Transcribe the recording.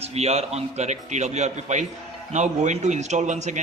We are on correct TWRP file. Now go into install once again.